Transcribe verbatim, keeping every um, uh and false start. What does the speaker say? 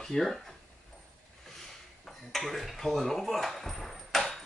Here. And put it, pull it over.